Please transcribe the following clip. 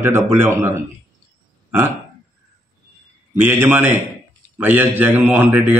డబ్బులు లేవంటున్నారండి. మీ యజమాని వైఎస్ జగన్మోహన్ రెడ్డి.